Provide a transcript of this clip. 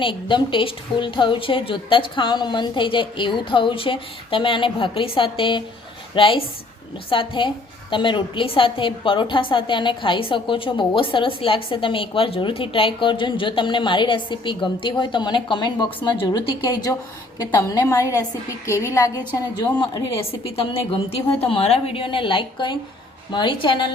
એકદમ ટેસ્ટફુલ થયું છે. જોતાં જ ખાવાનું મન થઈ જાય એવું થયું છે. તમે આને ભાખરી સાથે, રાઈસ સાથે, તમે રોટલી સાથે, પરોઠા સાથે આને ખાઈ શકો છો. બહુ જ સરસ લાગશે. તમે એકવાર જરૂરથી ટ્રાય કરજો. જો તમને મારી રેસીપી ગમતી હોય તો મને કમેન્ટ બોક્સમાં જરૂરથી કહેજો કે તમને મારી રેસીપી કેવી લાગે છે. અને જો મારી રેસીપી તમને ગમતી હોય તો મારા વિડીયોને લાઇક કરીને મારી ચેનલ.